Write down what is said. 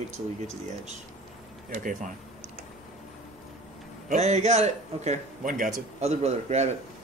Wait till you get to the edge. Okay, fine. Oh. Hey, you got it. Okay. One got it. Other brother, grab it.